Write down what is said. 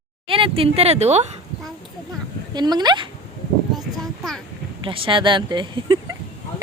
ಏನ ತಿಂತಾರದು? ಏನ್ ಮಗನೇ? ಪ್ರಸಾದ ಅಂತೆ.